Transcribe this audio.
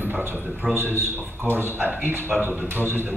Parts of the process, of course, at each part of the process there